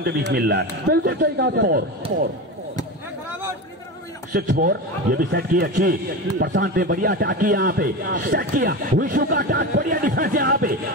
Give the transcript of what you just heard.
के बीच मिल रहा है। बिल्कुल सही कहा। 4 6-4, ये भी सेट की अच्छी, प्रशांत ने बढ़िया अटैक किया यहाँ पे, सेट किया विशु का अटैक, बढ़िया डिफेंस यहाँ पे।